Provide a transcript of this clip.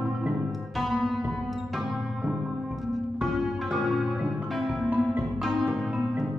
(no speech)